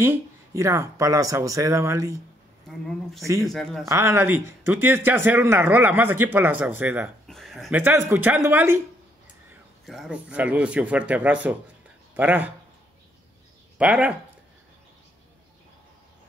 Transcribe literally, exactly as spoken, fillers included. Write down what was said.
Mira, para la Sauceda, Vali. No, no, no, pues hay sí. que hacerlas. Ah, Lali, tú tienes que hacer una rola más aquí para la Sauceda. ¿Me estás escuchando, Vali? Claro, claro. Saludos y un fuerte abrazo. Para. Para.